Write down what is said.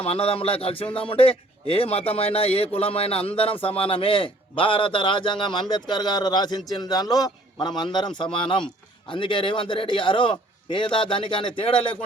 అన్నదమ్ములా కలిసి ఉందామంటే ఏ మతమైనా ఏ కులమైనా అందరం సమానమే. భారత రాజ్యాంగం అంబేద్కర్ గారు రాసించిన దానిలో మనం అందరం సమానం. అందుకే రేవంత్ రెడ్డి గారు పేద ధనిక అనే తేడా లేకుండా.